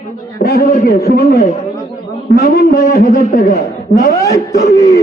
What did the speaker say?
1000 কে? সুমন ভাই, মামুন ভাই 1000 টাকা। নারায়।